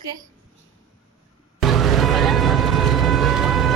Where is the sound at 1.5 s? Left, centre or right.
Centre.